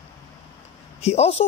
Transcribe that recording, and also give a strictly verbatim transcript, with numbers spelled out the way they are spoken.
He also